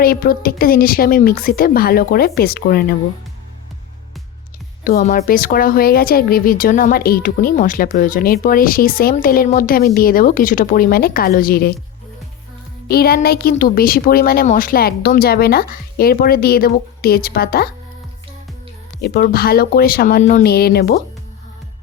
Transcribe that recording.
এই প্রত্যেকটা জিনিসকে আমি মিক্সিতে ভালো করে পেস্ট করে নেব। তো আমার পেস্ট করা হয়ে গেছে, আর গ্রেভির জন্য আমার এইটুকুনি মশলা প্রয়োজন। এরপরে সেই সেম তেলের মধ্যে আমি দিয়ে দেবো কিছুটা পরিমাণে কালো জিরে। এই রান্নায় কিন্তু বেশি পরিমাণে মশলা একদম যাবে না। এরপরে দিয়ে দেবো তেজপাতা। এরপর ভালো করে সামান্য নেড়ে নেব।